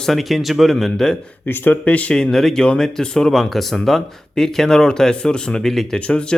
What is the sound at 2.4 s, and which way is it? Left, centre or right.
A man's voice, centre.